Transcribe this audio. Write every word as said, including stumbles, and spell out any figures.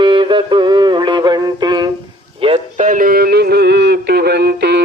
మీద ధూళి వంటి, ఎత్తలేని నీటి వంటి.